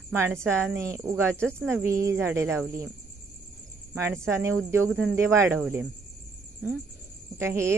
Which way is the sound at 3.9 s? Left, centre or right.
Centre.